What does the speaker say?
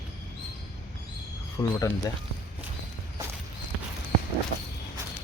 Full button ಇದೆ.